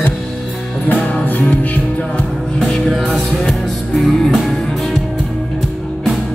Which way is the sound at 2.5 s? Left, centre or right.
Centre.